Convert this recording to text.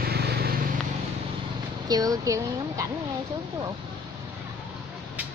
Chiều chiều ngắm cảnh nghe sướng chứ bộ.